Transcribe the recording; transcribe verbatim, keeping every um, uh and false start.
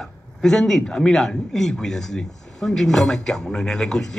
Mi sentite? A Milano, liquide si dice. Non ci intromettiamo noi nelle cose.